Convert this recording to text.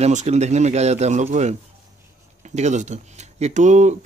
मुश्किल देखने में क्या जाता है हम लोग को। ठीक है दोस्तों, ये 2।